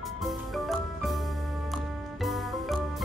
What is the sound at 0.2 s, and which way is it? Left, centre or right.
Music, centre.